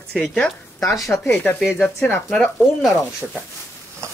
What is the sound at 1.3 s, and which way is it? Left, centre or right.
Speech, left.